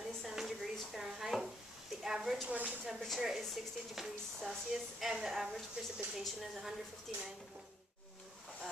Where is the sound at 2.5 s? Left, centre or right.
Right.